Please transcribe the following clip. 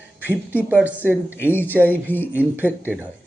50% HIV infected হয়।